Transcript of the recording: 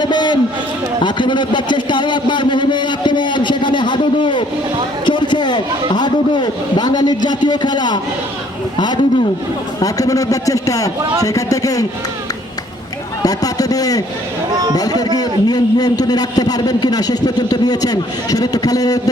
আক্রমণাত্মক চেষ্টা, আরো একবার মুহুর্মুহু আক্রমণ, সেখানে হাডুডু চলছে। হাডুডু বাঙালির জাতীয় খেলা, হাডুডু আক্রমণাত্মক চেষ্টা, সেখান থেকেই তার পাত্র দিয়ে বলকে নিয়ন্ত্রণে রাখতে পারবেন কিনা, শেষ পর্যন্ত নিয়েছেন। শরীর খেলার।